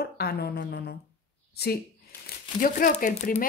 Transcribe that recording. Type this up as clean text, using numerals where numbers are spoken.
Ah, no, no, no, no. Sí, yo creo que el primer